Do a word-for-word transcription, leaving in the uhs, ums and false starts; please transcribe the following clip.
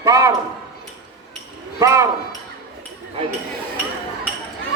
Par. Par. Ayo.